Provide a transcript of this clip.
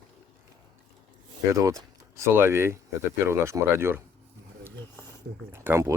Это вот соловей, это первый наш мародер. Компот.